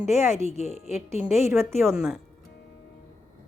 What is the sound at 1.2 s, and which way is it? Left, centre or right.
Speech, centre.